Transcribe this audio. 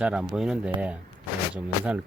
잘 안 보이는데 제가 좀 영상을.